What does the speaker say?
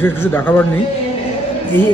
বিশেষ কিছু দেখাবার নেই। এই।